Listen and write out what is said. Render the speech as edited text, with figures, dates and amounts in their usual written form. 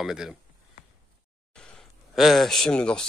Edelim. Şimdi dostlar.